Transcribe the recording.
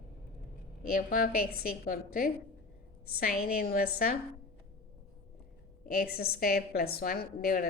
F of x equal to sine inverse of x square plus 1 divided.